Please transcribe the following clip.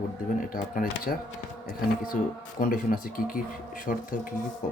Vote দেবেন, এটা আপনার ইচ্ছা। এখানে কিছু কন্ডিশন আছে, কী কী শর্ত, কী কী।